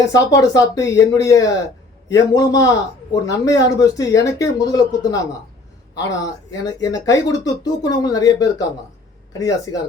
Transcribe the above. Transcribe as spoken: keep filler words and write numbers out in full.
என் சாப்பாடு சாப்பிட்டு என்னுடைய என் மூலமாக ஒரு நன்மையை அனுபவிச்சுட்டு எனக்கே முதுகில் குத்துனாங்க. ஆனால் என்னை என்னை கை கொடுத்து தூக்குனவங்க நிறைய பேர் இருக்காங்க கன்னிராசிக்காரங்க.